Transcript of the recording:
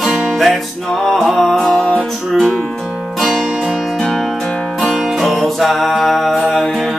That's not true, 'cause I